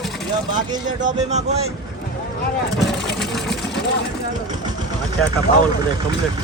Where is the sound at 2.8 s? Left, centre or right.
Centre.